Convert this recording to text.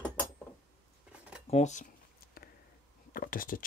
Of course, got just a